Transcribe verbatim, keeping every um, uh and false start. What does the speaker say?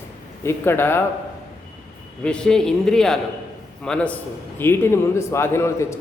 ఇక్కడ విషయ ఇంద్రియాలు, మనస్సు, వీటిని ముందు స్వాధీనంలో తెచ్చుకో.